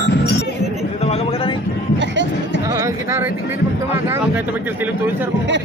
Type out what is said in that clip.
Tawagan mo kita ni. Oo, kita rating din pag tumagal. Ang kahit magtiltilog tuloy, sir.